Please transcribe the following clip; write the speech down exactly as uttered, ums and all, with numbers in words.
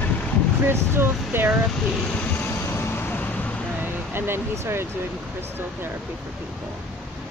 Crystal therapy, right? And then he started doing crystal therapy for people.